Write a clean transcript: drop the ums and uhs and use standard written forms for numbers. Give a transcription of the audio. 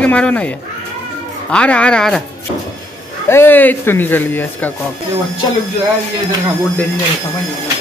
मारो ना, ये आ रहा आ रहा आ रहा, ए तो निकल गया इसका कॉक। ये बच्चा लोग जो है ये इधर का बहुत डेंजर है, समझ।